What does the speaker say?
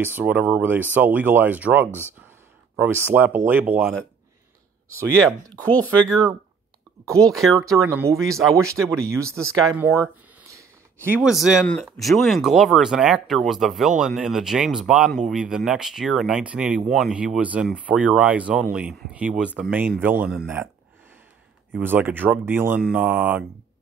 Or whatever, where they sell legalized drugs. Probably slap a label on it. So yeah, cool figure, cool character in the movies. I wish they would have used this guy more. He was in, Julian Glover as an actor was the villain in the James Bond movie the next year in 1981. He was in For Your Eyes Only. He was the main villain in that. He was like a drug dealing